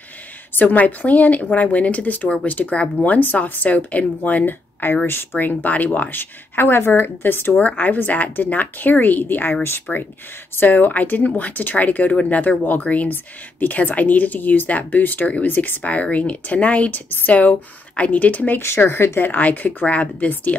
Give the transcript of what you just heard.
So my plan when I went into the store was to grab one Softsoap and one Irish Spring body wash. However, the store I was at did not carry the Irish Spring. So I didn't want to try to go to another Walgreens because I needed to use that booster. It was expiring tonight. So I needed to make sure that I could grab this deal.